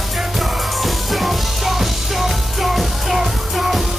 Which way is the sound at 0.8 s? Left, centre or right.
Centre.